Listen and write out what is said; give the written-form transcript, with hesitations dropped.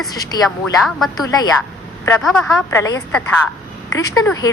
ಸೃಷ್ಟಿಯ ಮೂಲ ಮತ್ತು ಲಯ, ಪ್ರಭವಃ ಪ್ರಲಯಸ್ತಥಾ. ಕೃಷ್ಣನು.